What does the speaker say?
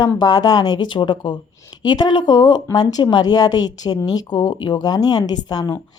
బాధ అనేవి చూడకు. ఇతరులకు మంచి మర్యాద ఇచ్చే నీకు యోగాన్ని అందిస్తాను.